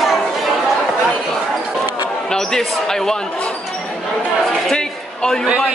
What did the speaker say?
Now this I want. Take all you want.